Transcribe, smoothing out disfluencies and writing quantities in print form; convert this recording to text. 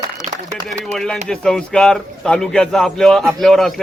कुठेतरी वडिलांचे संस्कार तालुक्याचा आपल्यावर.